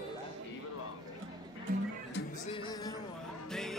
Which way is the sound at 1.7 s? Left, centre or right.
Right.